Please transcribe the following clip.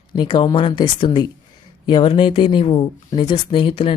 నీకు అవమానం తెస్తుంది. ఎవరినైతే నీవు నిజ స్నేహితులని